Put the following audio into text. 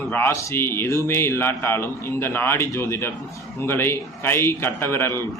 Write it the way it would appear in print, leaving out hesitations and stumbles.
ராசி எதுவுமே இல்லாட்டாலும் இந்த நாடி ஜோதிடம் உங்களை கை கட்டவிரல்.